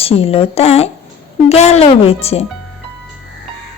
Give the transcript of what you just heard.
ছিল তাই গেল বেঁচে।